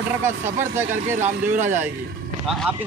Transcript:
का सफ़र तय करके रामदेवरा जाएगी। आपके।